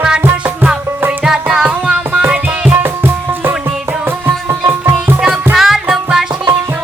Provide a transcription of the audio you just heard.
মানুষ মাফ কইরা দাও আমারে, মনের মন্দির থেকে ভালোবাসি।